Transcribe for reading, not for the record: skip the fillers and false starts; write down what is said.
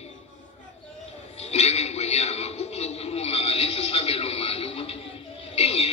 Njengengwenyama ukuzokhuluma ngalesi sabelo mali ukuthi.